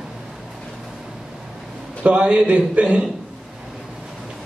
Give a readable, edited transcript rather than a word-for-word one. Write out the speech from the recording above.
तो आइए देखते हैं।